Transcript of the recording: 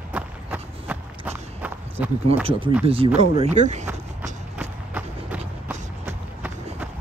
Looks like we come up to a pretty busy road right here.